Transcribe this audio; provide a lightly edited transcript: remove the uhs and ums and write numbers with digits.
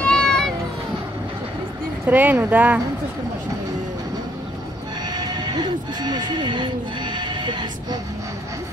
Trenul, da. Am înțeles că mașină e. Nu trebuie și mașină, nu pe spate.